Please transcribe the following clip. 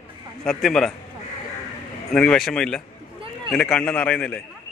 സത്യം പറ, നിനക്ക് വിഷമമില്ല? നിന്റെ കണ്ണ് നിറയുന്നില്ലേ?